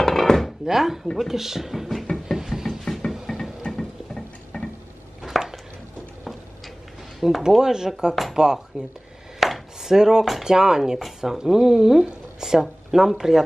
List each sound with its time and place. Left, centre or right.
0.0 s chopping: centre
0.7 s speech: centre
1.9 s knock: centre
2.8 s a sound: centre
3.1 s music: centre
5.2 s chopping: centre
7.2 s speech: centre
9.4 s chopping: centre
10.4 s speech: centre